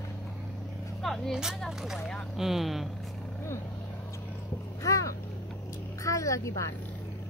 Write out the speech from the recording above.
เกาะนี้น่าจะสวยอ่ะ อืม ค่าเรือกี่บาท?